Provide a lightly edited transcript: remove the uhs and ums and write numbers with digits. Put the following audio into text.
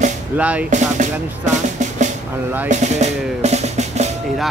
Like Afghanistan and like Iraq.